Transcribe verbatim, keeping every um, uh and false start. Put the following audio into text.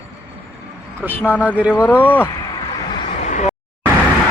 కృష్ణానది రివరు.